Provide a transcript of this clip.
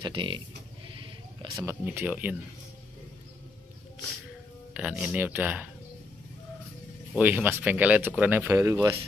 Jadi nggak sempat videoin. Dan ini udah, wih, mas bengkelnya cukurannya baru bos.